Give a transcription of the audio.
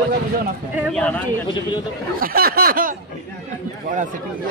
ᱵᱟᱝᱟ, ᱥᱮᱴᱤᱝ᱾